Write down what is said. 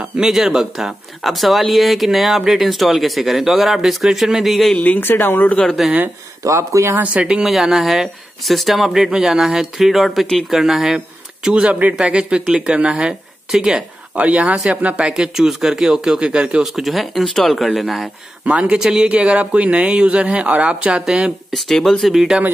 Major bug था। अब सवाल यह है कि नया अपडेट इंस्टॉल कैसे करें। तो अगर आप डिस्क्रिप्शन में दी गई लिंक से डाउनलोड करते हैं तो आपको यहाँ सेटिंग में जाना है, सिस्टम अपडेट में जाना है, 3 डॉट पे क्लिक करना है, choose update package पे क्लिक करना है, ठीक है, और यहाँ से अपना पैकेज चूज करके ओके ओके करके उसको जो है इंस्टॉल कर लेना है। मान के चलिए कि अगर आप कोई नए यूजर हैं और आप चाहते हैं स्टेबल से बीटा में।